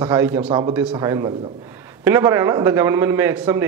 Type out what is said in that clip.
സഹായിക്കാം, സാമ്പത്തിക സഹായം നൽകാം. പിന്നെ പറയാണ്, the government may exempt.